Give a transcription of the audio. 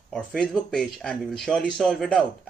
or Facebook page and we will surely solve it out.